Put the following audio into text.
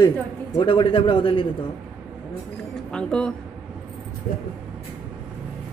Photo కొట్టేటప్పుడు అవతల తిరుగుతావు. పంకు.